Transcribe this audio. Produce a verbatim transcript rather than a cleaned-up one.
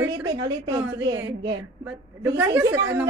Ulitin, ulitin. Sige, Oh, sige. sige. But dugaya Sige, sige, sa anang.